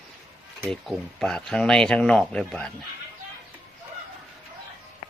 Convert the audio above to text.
ใส่กรงปากทั้งในทั้งนอกเลยบาดนี้